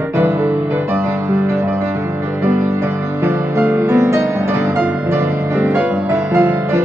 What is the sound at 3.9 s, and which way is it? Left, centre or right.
Music, right.